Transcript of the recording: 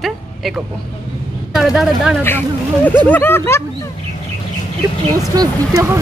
এগোবো। দাঁড়া দাঁড়া দাঁড়া দাঁড়া, একটু পোস্ট টোস্ট দিতে হবে।